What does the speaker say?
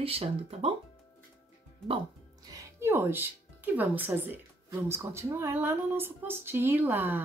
Deixando, tá bom? Bom, e hoje, o que vamos fazer? Vamos continuar lá na nossa apostila.